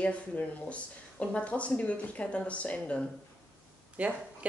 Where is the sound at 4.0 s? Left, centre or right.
Right.